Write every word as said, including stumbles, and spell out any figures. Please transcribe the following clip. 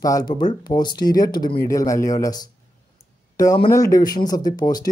Palpable posterior to the medial malleolus. Terminal divisions of the posterior